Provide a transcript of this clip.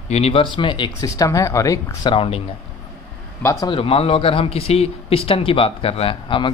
Universe में एक system है और एक सराउंडिंग है। बात समझ लो। मान लो अगर हम किसी पिस्टन की बात कर रहे हैं, हम।